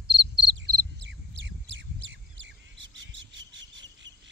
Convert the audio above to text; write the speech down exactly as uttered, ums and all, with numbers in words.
(no speech)